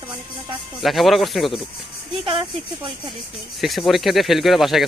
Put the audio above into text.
বর্তমানে কোনো কাজ করছি। লেখাপড়া করছেন কতটুকু? জি, ক্লাস 6-এ পরীক্ষা দিচ্ছি। 6-এ পরীক্ষা দিয়ে ফেল করে বাসায়।